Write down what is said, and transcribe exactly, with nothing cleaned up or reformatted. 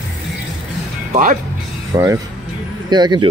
Five? Five? Yeah, I can do